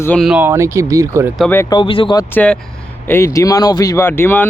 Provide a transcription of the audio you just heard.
জন্য অনেকেই ভিড় করে। তবে একটা অভিযোগ হচ্ছে, এই ডিমান্ড অফিস বা ডিমান্ড।